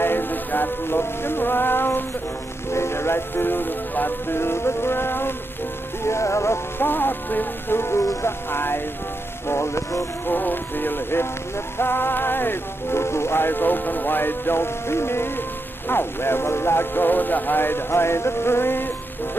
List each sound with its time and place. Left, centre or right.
0.0 s music: left
2.7 s speech: left
6.0 s music: left
6.8 s speech: left
9.5 s music: left
10.2 s speech: left